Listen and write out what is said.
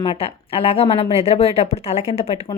అలాగా మనం నిద్రపోయేటప్పుడు తల కింద పెట్టుకున్న.